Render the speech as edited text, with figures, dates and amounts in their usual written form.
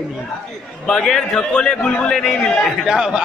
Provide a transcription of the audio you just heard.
बगैर झकोले गुलगुले नहीं मिलते। क्या?